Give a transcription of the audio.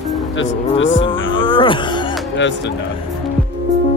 Just enough. Just enough.